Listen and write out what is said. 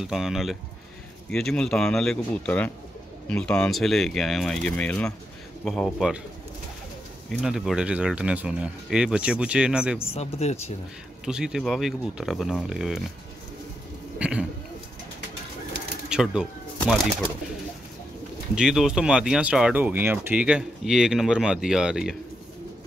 मुल्तान वाले। ये जी मुल्तान वाले कबूतर हैं, मुल्तान से लेके आए हुए हैं ये मेल ना। वहाँ पर ਇਹਨਾਂ ਦੇ ਬੜੇ ਰਿਜ਼ਲਟ ਨੇ ਸੁਣਿਆ। ਇਹ ਬੱਚੇ ਬੁੱਚੇ ਇਹਨਾਂ ਦੇ? ਸਭ ਦੇ ਅੱਛੇ ਨੇ। ਤੁਸੀਂ ਤੇ ਵਾਹਵਾ ਕਬੂਤਰ ਬਣਾ ਲਏ ਹੋਏ ਨੇ। ਛੱਡੋ, ਮਾਦੀ ਫੜੋ। जी दोस्तों, मादियाँ स्टार्ट हो गई हैं अब, ठीक है। ये एक नंबर मादी आ रही है।